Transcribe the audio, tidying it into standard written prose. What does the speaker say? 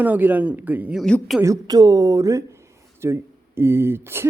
6천억이라는 그 6조를 이